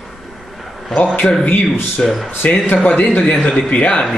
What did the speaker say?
Occhio al virus, se entra qua dentro diventano dei piranha.